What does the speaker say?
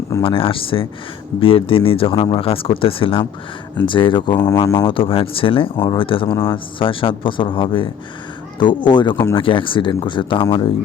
মানে আসছে বিয়ের দিনই যখন আমরা কাজ করতেছিলাম, যে এরকম আমার মামাতো ভাইয়ের ছেলে, ওর হইতেছে মনে হয় 6-7 বছর হবে, তো ওই রকম নাকি অ্যাক্সিডেন্ট করছে। তো আমার ওই